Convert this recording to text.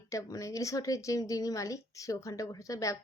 মানে রিসর্টের যিনি মালিক সে ওখানটা বসেছে।